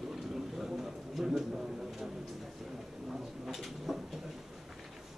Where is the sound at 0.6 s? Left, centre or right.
Centre.